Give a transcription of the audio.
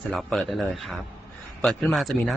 เสร็จแล้วเปิดได้เลยครับ เปิดขึ้นมาจะมีหน้า